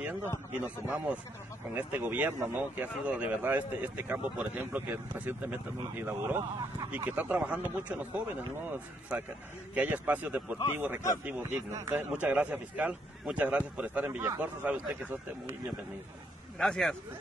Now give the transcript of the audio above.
Y nos sumamos con este gobierno, ¿no? Que ha sido de verdad este campo, por ejemplo, que recientemente nos inauguró y que está trabajando mucho en los jóvenes, ¿no? O sea, que haya espacios deportivos, recreativos dignos. Entonces, muchas gracias, fiscal, muchas gracias por estar en Villacorta. Sabe usted que es usted muy bienvenido. Gracias.